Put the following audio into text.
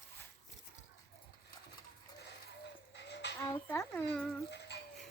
Alsana.